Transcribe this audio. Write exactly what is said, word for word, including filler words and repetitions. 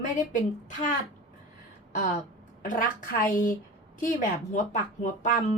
ไม่ได้เป็นทาส เอ่อรักใครที่แบบหัวปักหัวปั๊ม